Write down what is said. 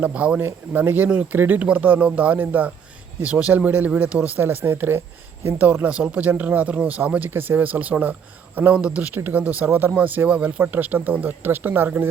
ಭಾವನೆ, ನನಗೇನು ಕ್ರೆಡಿಟ್ ಬರ್ತದೆ ಅನ್ನೋ ಒಂದು ಭಾವನೆಯಿಂದ ಈ ಸೋಷಿಯಲ್ ಮೀಡಿಯಲ್ಲಿ ವೀಡಿಯೋ ತೋರಿಸ್ತಾ ಇಲ್ಲ ಸ್ನೇಹಿತರೆ. ಇಂಥವ್ರನ್ನ ಸ್ವಲ್ಪ ಜನರನ್ನಾದ್ರೂ ಸಾಮಾಜಿಕ ಸೇವೆ ಸಲ್ಲಿಸೋಣ ಅನ್ನೋ ಒಂದು ದೃಷ್ಟಿ ಇಟ್ಕೊಂಡು ಸರ್ವಧರ್ಮ ಸೇವಾ ವೆಲ್ಫೇರ್ ಟ್ರಸ್ಟ್ ಅಂತ ಒಂದು ಟ್ರಸ್ಟನ್ನು ಆರ್ಗನೈಸ್.